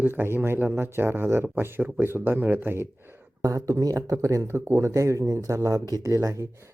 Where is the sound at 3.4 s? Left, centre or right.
Right.